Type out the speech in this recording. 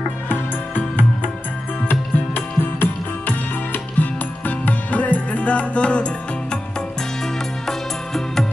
Gendang turun.